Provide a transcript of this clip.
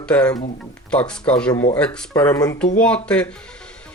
Так скажемо, експериментувати.